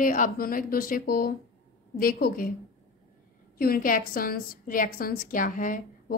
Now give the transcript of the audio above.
आप दोनों एक दूसरे को देखोगे कि उनके एक्शंस रिएक्शंस क्या है, वो।